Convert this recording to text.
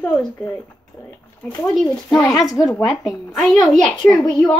Is good, but I told you it's bad. No, it has good weapons. I know, yeah, true, but you